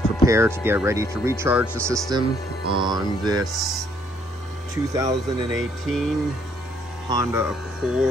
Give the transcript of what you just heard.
Prepare to get ready to recharge the system on this 2018 Honda Accord.